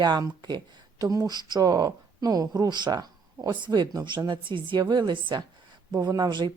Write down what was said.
Плямки, тому що, ну, груша, ось видно, вже на цій з'явилися, бо вона вже й